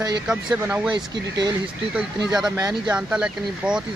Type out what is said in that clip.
ये कब से बना हुआ है इसकी डिटेल हिस्ट्री तो इतनी ज़्यादा मैं नहीं जानता, लेकिन ये बहुत ही।